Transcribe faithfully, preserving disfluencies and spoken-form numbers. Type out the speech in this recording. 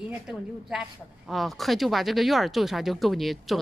人家斗牛转出来。啊，快就把这个院儿种上，就够你种。